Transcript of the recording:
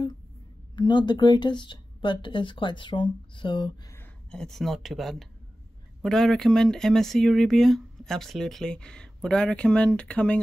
Not the greatest, but it's quite strong, so it's not too bad. Would I recommend MSC Euribia? Absolutely. Would I recommend coming